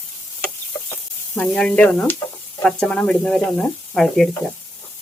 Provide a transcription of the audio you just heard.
മഞ്ഞളിന്റെ ഒന്ന് പച്ചമണം വിടുന്നവരെ ഒന്ന് വഴറ്റിയെടുക്കുക.